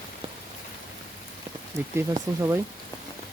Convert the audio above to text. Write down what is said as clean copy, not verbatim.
দেখতেই পাচ্ছেন সবাই।